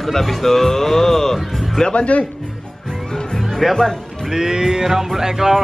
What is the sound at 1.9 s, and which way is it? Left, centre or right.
Speech, left.